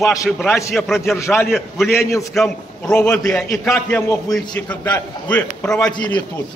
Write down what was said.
Ваши братья продержали в Ленинском РОВД. И как я мог выйти, когда вы проводили тут?